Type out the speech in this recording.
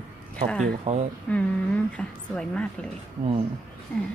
Top View เขา อืมค่ะ สวยมากเลย อืม